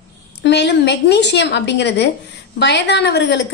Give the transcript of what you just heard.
மேலும் மெக்னீசியம் அப்படிங்கிறது வயதானவர்களுக்கு